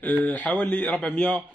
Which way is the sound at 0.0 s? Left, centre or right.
Centre.